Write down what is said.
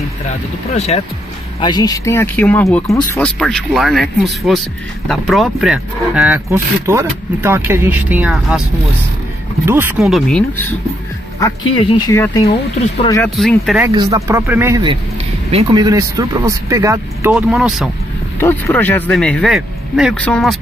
Entrada do projeto. A gente tem aqui uma rua como se fosse particular, né? Como se fosse da própria construtora. Então aqui a gente tem as ruas dos condomínios. Aqui a gente já tem outros projetos entregues da própria MRV. Vem comigo nesse tour para você pegar toda uma noção. Todos os projetos da MRV meio que são umas